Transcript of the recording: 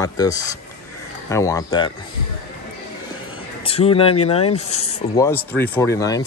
Want this. I want that. $2.99 was $3.49.